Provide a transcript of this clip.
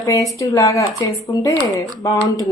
Paste లాగా చేసుకుంటే బాగుంటుంది.